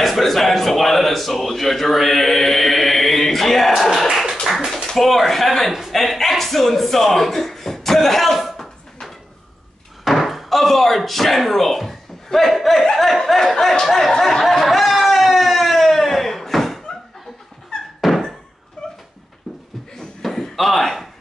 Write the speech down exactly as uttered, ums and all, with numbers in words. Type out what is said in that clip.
But it's man, so why let a soldier drink? Yeah! For heaven, an excellent song! To the health of our general! Hey, hey, hey, hey, hey, hey, hey, hey! I.